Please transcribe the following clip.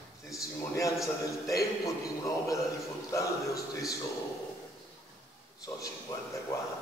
Testimonianza del tempo di un'opera di Fontana dello stesso, so, 54.